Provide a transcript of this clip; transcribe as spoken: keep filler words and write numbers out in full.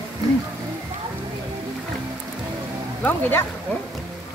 Long gida. Oh?